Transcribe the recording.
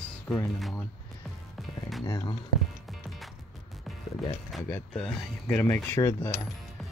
Screwing them on right now. So you gotta make sure the